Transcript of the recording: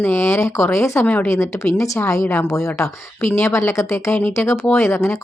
നേരെ കുറേ സമയം അവിടെ ഇരുന്നിട്ട് പിന്നെ ചായ ഇടാൻ പോയി കേട്ടോ. പിന്നെ പല്ലൊക്കെ തേക്കാൻ എണീറ്റൊക്കെ പോയത്. അങ്ങനെ.